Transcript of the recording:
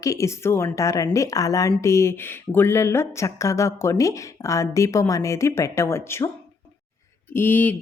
ఇస్తూ ఉంటారండి. అలాంటి గుళ్ళల్లో చక్కగా కొని దీపం అనేది పెట్టవచ్చు. ఈ.